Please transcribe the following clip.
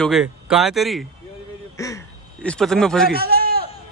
हो गए। कहाँ है तेरी? इस पतंग में फंस गई।